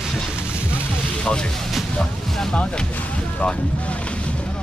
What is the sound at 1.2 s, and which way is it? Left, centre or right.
Speech, left.